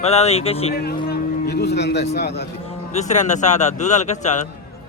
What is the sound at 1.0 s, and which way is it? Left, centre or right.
A man's voice, left.